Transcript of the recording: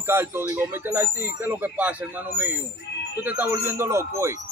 Carto, digo, Mr. Haití, ¿qué es lo que pasa, hermano mío? Tú te estás volviendo loco hoy.